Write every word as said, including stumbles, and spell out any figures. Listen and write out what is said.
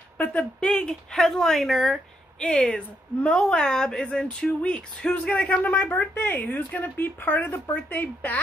But the big headliner is Moab is in two weeks. Who's gonna come to my birthday? Who's gonna be part of the birthday bash?